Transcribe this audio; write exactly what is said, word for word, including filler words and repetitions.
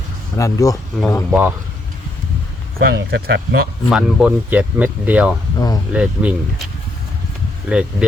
อันนั้นอยู่ งงบอ ฟังชัดๆเนาะ ฟันบนเจ็ดเม็ดเดียว อ๋อ เลขวิ่ง เลขเด่น